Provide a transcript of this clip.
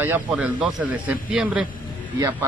Allá por el 12 de septiembre y a